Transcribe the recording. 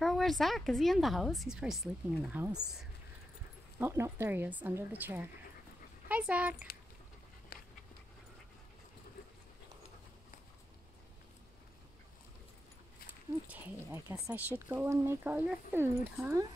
Girl, where's Zach? Is he in the house? He's probably sleeping in the house. Oh, no, there he is, under the chair. Hi, Zach. Okay, I guess I should go and make all your food, huh?